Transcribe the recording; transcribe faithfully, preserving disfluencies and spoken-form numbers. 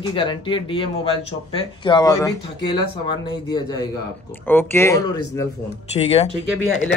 की गारंटी है DM mobile shop पे। क्या बात कोई भी थकेला सामान नहीं दिया जाएगा आपको। Okay, all original phone. ठीक है। ठीक है भैया।